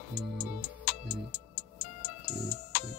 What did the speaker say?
Be afraid.